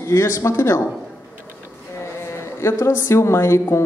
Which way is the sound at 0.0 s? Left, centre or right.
Left.